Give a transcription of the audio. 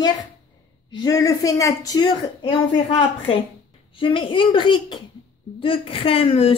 Je le fais nature et on verra après. Je mets une brique de crème.